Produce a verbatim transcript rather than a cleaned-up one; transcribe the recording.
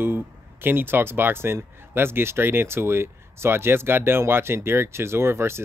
Kenny Talks Boxing. Let's get straight into it. So I just got done watching Dereck Chisora versus.